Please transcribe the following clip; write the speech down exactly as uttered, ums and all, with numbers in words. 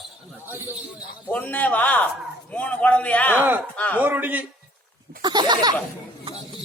பொண்ணு வா, மூணு குழந்தையா? ஆ, ಮೂರು ಹುಡುಗಿ. சரிப்பா.